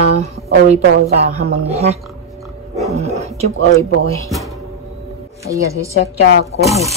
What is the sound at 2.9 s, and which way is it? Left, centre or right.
Dog, centre.